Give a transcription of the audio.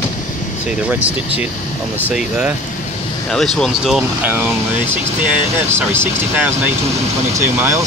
See the red stitching on the seat there. Now this one's done only 60,822 miles.